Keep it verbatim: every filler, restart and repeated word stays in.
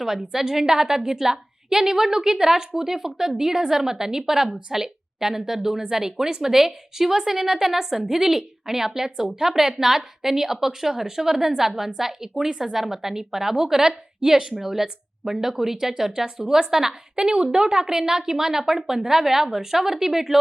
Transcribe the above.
राष्ट्रवादीचा झेंडा हातात घेतला. या निवडणुकीत राजपूत हे फक्त दीड हजार मतांनी पराभूत झाले. त्यानंतर दोन हजार एकोणीस मध्ये शिवसेनेनं त्यांना संधी दिली आणि आपल्या चौथ्या प्रयत्नात त्यांनी अपक्ष हर्षवर्धन जाधवांचा एकोणीस हजार मतांनी पराभव करत यश मिळवलंच. बंडखोरीच्या चर्चा सुरू असताना त्यांनी उद्धव ठाकरेंना किमान आपण पंधरा वेळा वर्षावरती भेटलो.